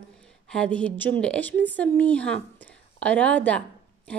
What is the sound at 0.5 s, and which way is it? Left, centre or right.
A woman's voice, centre.